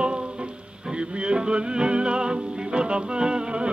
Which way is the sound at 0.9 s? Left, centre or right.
Right.